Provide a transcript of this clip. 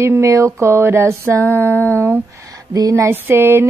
Meu coração de nascer.